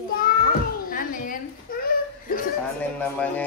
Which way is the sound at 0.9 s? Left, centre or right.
Left.